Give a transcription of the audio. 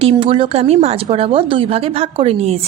ডিমগুলোকে আমি মাঝ বরাবর দুই ভাগে ভাগ করে নিয়েছি।